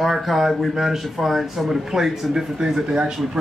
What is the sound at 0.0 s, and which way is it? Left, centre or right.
Speech, centre.